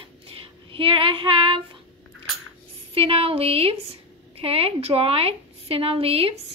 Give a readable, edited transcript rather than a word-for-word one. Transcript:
Here I have senna leaves, okay, dried senna leaves.